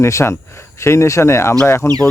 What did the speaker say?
Nation, সেই নেশানে আমরা এখন।